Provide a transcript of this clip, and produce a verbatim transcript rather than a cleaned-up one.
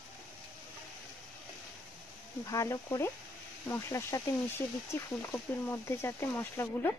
ভালো করে মশলার সাথে মিশিয়ে দিচ্ছি ফুলকপির মধ্যে, যাতে মশলাগুলো।